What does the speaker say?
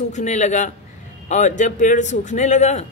सूखने लगा और जब पेड़ सूखने लगा।